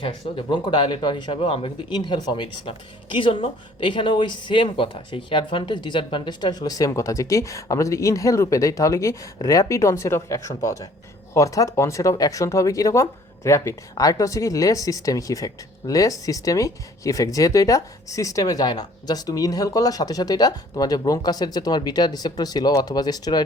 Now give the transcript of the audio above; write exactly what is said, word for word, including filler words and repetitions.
আসছো যে ব্রঙ্কোডাইলেটর হিসাবেও আমরা কিন্তু ইনহেল ফর্মে দিছিলাম। কি জন্য? এইখানে ওই সেম কথা, সেই অ্যাডভান্টেজ ডিসঅ্যাডভান্টেজটা আসলে সেম কথা, যে কি আমরা যদি ইনহেল রূপে দেই তাহলে কি rapid onset of action পাওয়া যায়, অর্থাৎ অনসেট অফ অ্যাকশনটা হবে কীরকম? র্যাপিড। আরেকটা হচ্ছে কি less systemic effect, less systemic effect, যেহেতু এটা সিস্টেমে যায় না, জাস্ট তুমি ইনহেল করলা সাথে সাথে এটা তোমার যে ব্রঙ্কাসের যে তোমার বিটা রিসেপ্টর ছিল অথবা যে স্টেরয়েড।